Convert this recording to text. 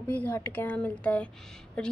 घाट के यहाँ मिलता है।